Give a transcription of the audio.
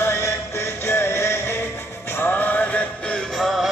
जय हे भारत।